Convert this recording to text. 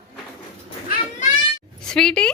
Sweety.